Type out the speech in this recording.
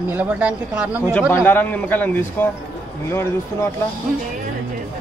నిలబడడానికి కారణం కొంచెం బండారాన్ని నిమ్మకాయలను తీసుకో, నిలబడి చూస్తున్నావు అట్లా.